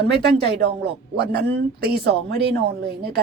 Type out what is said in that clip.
ไม่ตั้งใจดองหรอก วันนั้นตี 2ไม่ได้นอนเลยในการ